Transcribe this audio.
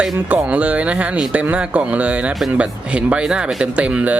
ต็มกล่องเลยนะฮะนี่เต็มหน้ากล่องเลยนะ เป็นแบบเห็นใบหน้าแบบเต็มๆเล